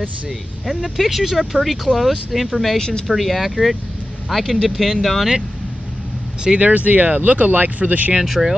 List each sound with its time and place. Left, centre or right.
0.9 s speech: centre
1.2 s speech: centre
1.5 s speech: centre
6.6 s speech: right
7.8 s speech: right
8.2 s speech: centre